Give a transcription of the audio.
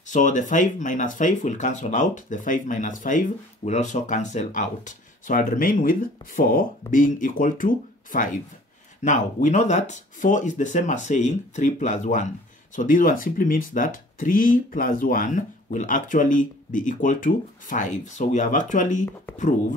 So the 5 minus 5 will cancel out. The 5 minus 5 will also cancel out. So I'll remain with 4 being equal to 5. Now, we know that 4 is the same as saying 3 plus 1. So this one simply means that 3 plus 1 will actually be equal to 5. So we have actually proved.